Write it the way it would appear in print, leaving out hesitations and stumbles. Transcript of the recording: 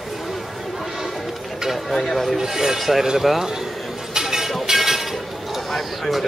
That everybody was so excited about. Sort